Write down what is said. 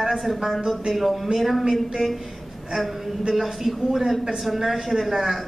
Servando de lo meramente de la figura, del personaje, de la